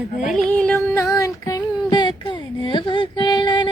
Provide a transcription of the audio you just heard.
பகலிலும் நான் கண்ட கனவுகள்.